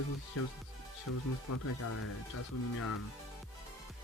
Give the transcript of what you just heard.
Chciał z nim spotkać, ale czasu nie miałem.